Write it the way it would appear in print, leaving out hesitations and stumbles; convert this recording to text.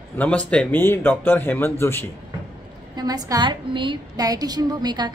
नमस्ते, मी डॉक्टर हेमंत जोशी. नमस्कार, मी डायटिशियन भूमिका.